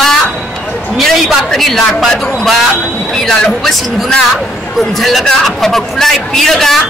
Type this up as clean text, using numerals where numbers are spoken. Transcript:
ꯃꯤꯔꯩꯕꯥꯛꯇꯒꯤ ꯂꯥꯛꯄ ꯑꯗꯨꯒꯨꯝꯕ ꯀꯨꯀꯤ ꯂꯥꯜꯍꯧꯕꯁꯤꯡꯗꯨꯅ ꯇꯣꯡꯁꯤꯜꯂꯒ ꯑꯐꯕ ꯈꯨꯠꯂꯥꯏ ꯄꯤꯔꯒ꯫